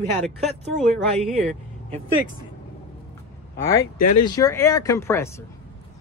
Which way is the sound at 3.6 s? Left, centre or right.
Centre.